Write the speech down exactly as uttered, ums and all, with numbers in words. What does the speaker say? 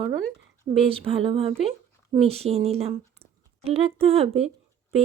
বেশ ভালোভাবে মিশিয়ে নিলাম। খেয়াল রাখতে হবে।